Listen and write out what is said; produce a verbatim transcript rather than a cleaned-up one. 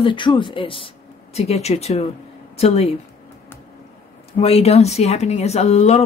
The truth is to get you to, to leave. What you don't see happening is a lot of